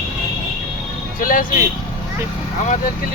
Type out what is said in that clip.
চলে আসবি আমাদেরকে।